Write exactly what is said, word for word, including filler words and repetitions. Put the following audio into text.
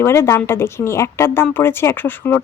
এবারে দামটা দেখে নিই। একটার দাম পড়েছে একশো ষোলো।